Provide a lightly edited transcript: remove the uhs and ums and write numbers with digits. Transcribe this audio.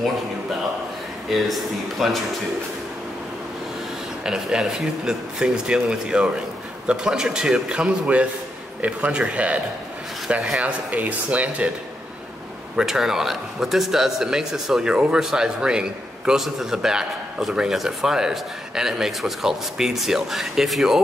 Warn you about is the plunger tube and a few things dealing with the O-ring. The plunger tube comes with a plunger head that has a slanted return on it. What this does is it makes it so your oversized ring goes into the back of the ring as it fires, and it makes what's called a speed seal. If you